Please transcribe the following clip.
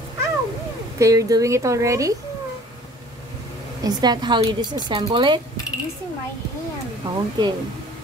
Okay, you're doing it already? Is that how you disassemble it? Using my hand. Okay.